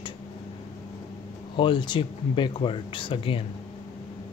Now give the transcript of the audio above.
Whole chip backwards again.